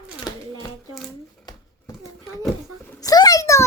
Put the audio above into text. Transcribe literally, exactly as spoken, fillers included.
원래 좀 그냥 편의해서. 슬라이더.